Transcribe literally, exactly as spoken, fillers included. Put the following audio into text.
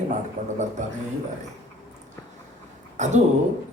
ಮಾಡಿಕೊಂಡು ಬರ್ತಾನೇ ಇದ್ದಾರೆ. ಅದು.